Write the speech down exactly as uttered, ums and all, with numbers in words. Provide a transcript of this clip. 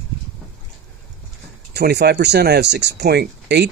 twenty-five percent, I have six point eight.